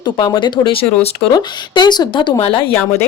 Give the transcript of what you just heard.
तुपामध्ये थोडेसे रोस्ट करून ते सुद्धा तुम्हाला यामध्ये.